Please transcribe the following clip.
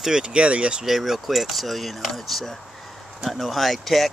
Threw it together yesterday real quick, so you know it's not no high tech.